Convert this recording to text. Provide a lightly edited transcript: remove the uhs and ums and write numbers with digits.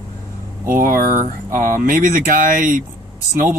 Or maybe the guy snow.